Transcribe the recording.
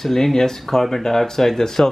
Yes, carbon dioxide, the